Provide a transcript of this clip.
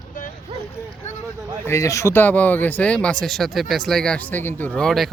এই যে সুতা পাওয়া গেছে, মাছের সাথে প্যাঁচ লাগা আসছে, কিন্তু রড এখন।